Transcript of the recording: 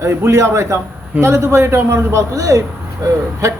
এই বুলি আওড়াইতাম, তাহলে তো ভাই এটা মানুষ বলতো যে ফ্যাক্ট।